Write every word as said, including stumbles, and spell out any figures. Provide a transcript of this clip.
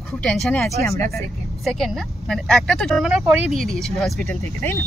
খুব টেনশনে আছি আমরা। সেকেন্ড না, মানে একটা তো জন্মানোর পরেই দিয়ে দিয়েছিল হসপিটাল থেকে, তাই না?